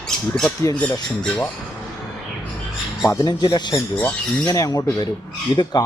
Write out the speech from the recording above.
25 ലക്ഷം രൂപ, 15 ലക്ഷം രൂപ, ഇങ്ങനെ അങ്ങോട്ട് വരും. ഇത്.